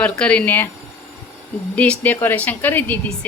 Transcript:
કરીને dish decoration કરી દીધી છે.